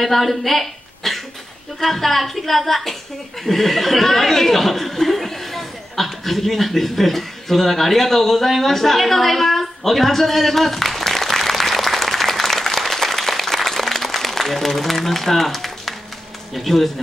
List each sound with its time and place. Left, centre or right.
0.0 s a woman's voice: centre
3.4 s a sound: centre
16.5 s speech: centre